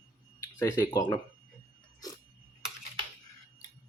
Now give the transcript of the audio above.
ใส่ไส้กรอกนำ